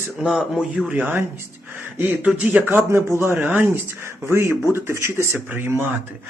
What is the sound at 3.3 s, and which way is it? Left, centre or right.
Speech, centre.